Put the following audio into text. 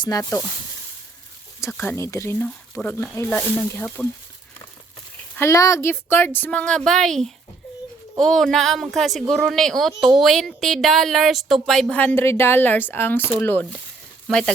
Nato. Saka ni diri no. Purag na ay lain ang gihapon. Hala, gift cards, mga bay. Oh, naa man ka siguro ni oh, $20 to $500 ang sulod. May.